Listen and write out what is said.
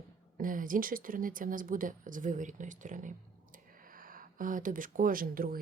З іншої сторони, це в нас буде з виворітної сторони. Тобі ж кожен другий.